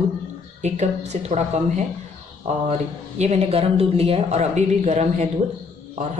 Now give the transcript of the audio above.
दूध 1 कप से थोड़ा कम है और ये मैंने गर्म दूध लिया है और अभी भी गर्म है दूध। और।